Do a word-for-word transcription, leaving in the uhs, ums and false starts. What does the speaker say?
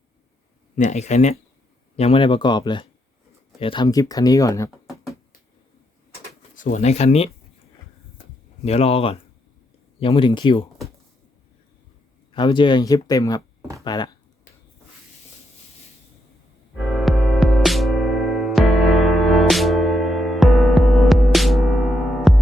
เนี่ยไอ้คันเนี้ย ยังไม่ได้ประกอบเลย เดี๋ยวทำคลิปคันนี้ก่อนครับ ส่วนในคันนี้ เดี๋ยวรอก่อน ยังไม่ถึงคิว ครับไปเจอกันคลิปเต็มครับ ไปละ